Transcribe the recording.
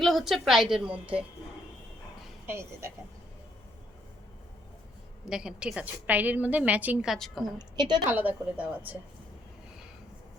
এগুলো হচ্ছে প্রাইডের মধ্যে, এই যে দেখেন। দেখেন, ঠিক আছে, প্রাইডের মধ্যে ম্যাচিং কাজ করা। এটা আলাদা করে দেওয়া আছে।